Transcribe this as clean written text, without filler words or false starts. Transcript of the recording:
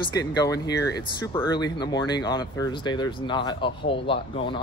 Just getting going here. It's super early in the morning on a Thursday. There's not a whole lot going on.